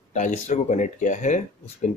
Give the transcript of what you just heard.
Transistor को connect किया है उस पिन।